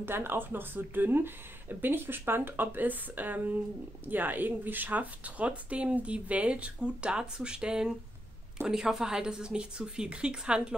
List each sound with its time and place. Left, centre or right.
0.0 s a woman's voice: right